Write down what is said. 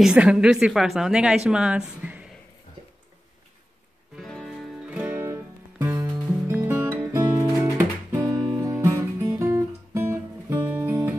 さん、ルシファーさん、お願いします。